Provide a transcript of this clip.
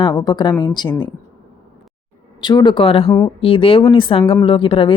ఉపక్రమించింది. చూడు కోరహు, ఈ దేవుని సంఘంలోకి.